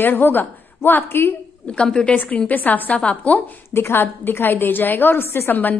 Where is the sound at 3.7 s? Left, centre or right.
Left.